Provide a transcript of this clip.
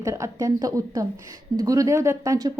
तर अत्यंत उत्तम. गुरुदेव दत्तांची.